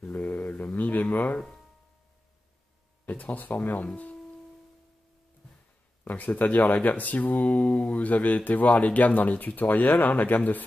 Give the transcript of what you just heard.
Le mi bémol est transformé en mi. Donc c'est-à-dire la gamme, si vous avez été voir les gammes dans les tutoriels, hein, la gamme de